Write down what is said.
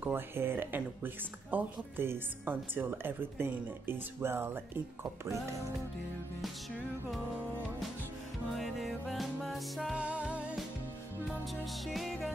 Go ahead and whisk all of this until everything is well incorporated. 우릴 비추고 With you by my side 멈춘 시간.